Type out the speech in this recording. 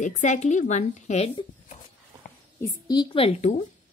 Exactly one head is equal to